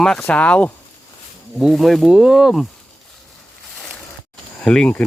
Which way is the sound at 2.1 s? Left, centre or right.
Centre.